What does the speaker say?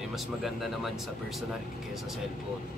Eh, mas maganda naman sa personal kaysa cellphone.